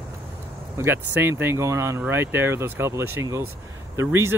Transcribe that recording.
We've got the same thing going on right there with those couple of shingles. The reason